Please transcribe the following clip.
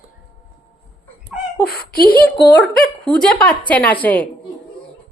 উফ, কি করবে খুঁজে পাচ্ছে না সে।